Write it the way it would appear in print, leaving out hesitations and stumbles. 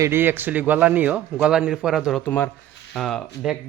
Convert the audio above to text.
এটি অ্যাকচুয়ালি গলানিও, গলানির পরে ধরো তোমার ব্যাগ।